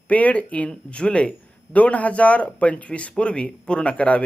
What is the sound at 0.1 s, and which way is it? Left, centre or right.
Speech, left.